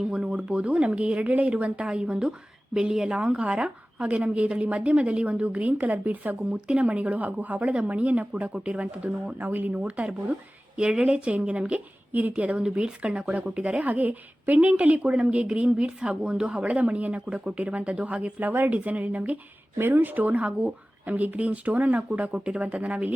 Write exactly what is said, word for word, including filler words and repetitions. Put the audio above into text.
ನೀವು ನೋಡ್ಬೋದು. ನಮಗೆ ಎರಡೆಳೆ ಇರುವಂತಹ ಈ ಒಂದು ಬೆಳ್ಳಿಯ ಲಾಂಗ್ ಹಾರ, ಹಾಗೆ ನಮಗೆ ಇದರಲ್ಲಿ ಮಧ್ಯಮದಲ್ಲಿ ಒಂದು green colour beads ಹಾಗೂ ಮುತ್ತಿನ ಮಣಿಗಳು ಹಾಗೂ ಹವಳದ ಮಣಿಯನ್ನು ಕೂಡ ಕೊಟ್ಟಿರುವಂಥದ್ದು ನಾವು ಇಲ್ಲಿ ನೋಡ್ತಾ ಇರ್ಬೋದು. ಎರಡೆಳೆ ಚೈನ್ಗೆ ನಮಗೆ ಈ ರೀತಿಯಾದ ಒಂದು ಬೀಡ್ಸ್ಗಳನ್ನ ಕೂಡ ಕೊಟ್ಟಿದ್ದಾರೆ. ಹಾಗೆ ಪೆಂಡೆಂಟಲ್ಲಿ ಕೂಡ ನಮಗೆ ಗ್ರೀನ್ ಬೀಡ್ಸ್ ಹಾಗೂ ಒಂದು ಹವಳದ ಮಣಿಯನ್ನು ಕೂಡ ಕೊಟ್ಟಿರುವಂಥದ್ದು. ಹಾಗೆ ಫ್ಲವರ್ ಡಿಸೈನ್ ಅಲ್ಲಿ ನಮಗೆ ಮೆರೂನ್ ಸ್ಟೋನ್ ಹಾಗೂ ನಮಗೆ ಗ್ರೀನ್ ಸ್ಟೋನ್ ಅನ್ನು ಕೂಡ ಕೊಟ್ಟಿರುವಂಥದ್ದು ನಾವಿಲ್ಲಿ.